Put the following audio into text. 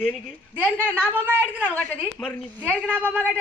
దేనికి? దేనికైనా నా బొమ్మ ఎడికి కట్టది. మరి దేనికి నా బొమ్మ కట్టే?